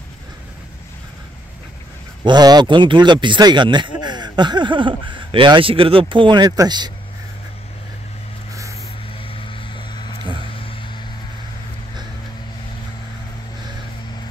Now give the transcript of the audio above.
와, 공 둘 다 비슷하게 갔네. 야, 씨, 그래도 포원했다, 씨.